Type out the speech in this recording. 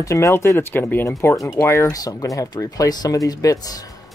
And melted, it's going to be an important wire, so I'm going to have to replace some of these bits.